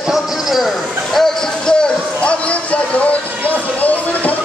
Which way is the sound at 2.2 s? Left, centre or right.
Left.